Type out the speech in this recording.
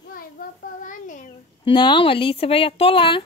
Mãe, vou pular nela. Não, ali você vai atolar.